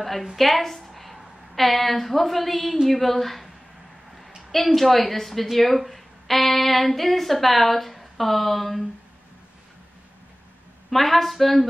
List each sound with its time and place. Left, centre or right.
0.0 s a woman's voice: centre
4.5 s a woman's voice: centre
10.9 s a woman's voice: centre